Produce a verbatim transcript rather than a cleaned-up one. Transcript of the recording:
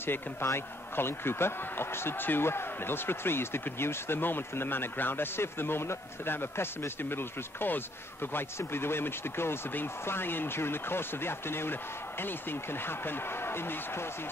Taken by Colin Cooper. Oxford two, Middlesbrough three is the good news for the moment from the Manor Ground. I say for the moment, not that I'm a pessimist in Middlesbrough's cause, but quite simply the way in which the goals have been flying in during the course of the afternoon. Anything can happen in these closing.